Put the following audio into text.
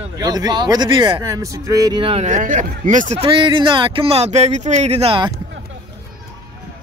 Where the beer at? Mr. 389, all right? Mr. 389, come on, baby, 389.